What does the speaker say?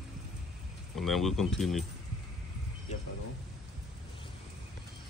And then we'll continue. Ya paró.